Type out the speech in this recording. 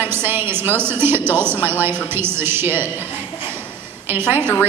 I'm saying is most of the adults in my life are pieces of shit. And if I have to